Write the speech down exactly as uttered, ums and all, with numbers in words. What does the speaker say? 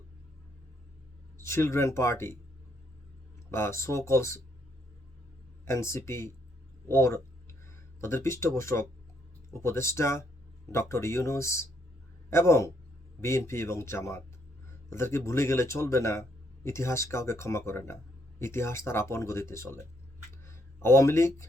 Children party বা সোকলস NCP ওর তাদের পৃষ্ঠপোষক উপদেষ্টা ডক্টর ইউনুস এবং বিএনপি এবং জামাত, তাদেরকে ভুলে গেলে চলবে না। ইতিহাস কাউকে ক্ষমা করে না, ইতিহাস তার আপন গতিতে চলে। আওয়ামী লীগ।